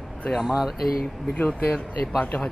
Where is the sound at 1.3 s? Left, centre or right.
Left.